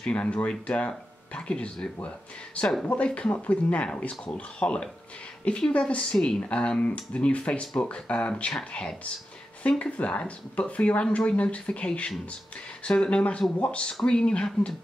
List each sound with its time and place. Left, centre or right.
0.0 s speech: left